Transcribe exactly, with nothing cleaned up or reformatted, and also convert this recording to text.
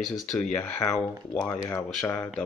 To Yahweh, Wa Yahweh Shai.